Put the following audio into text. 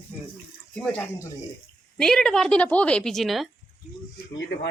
Cement ಹಾಕಿನ ತುಲಿ. ನೀರುಡು ಬಾರ್ದಿನ ಪೋವೆ ಪಿಜಿನ. ನೀರು.